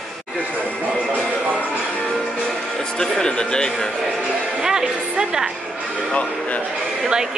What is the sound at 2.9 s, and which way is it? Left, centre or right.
Speech, centre.